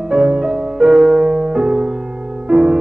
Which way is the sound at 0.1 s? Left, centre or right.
Centre.